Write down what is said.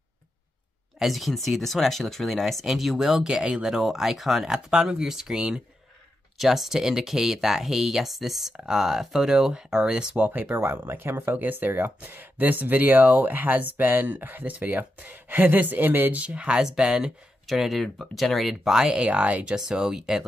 As you can see, this one actually looks really nice, and you will get a little icon at the bottom of your screen just to indicate that, hey, yes, this photo or this wallpaper, why won't my camera focus? There we go. This video has been, this image has been generated by AI, just so it